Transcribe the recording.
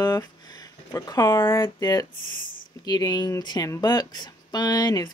For car, that's getting 10 bucks. Fun is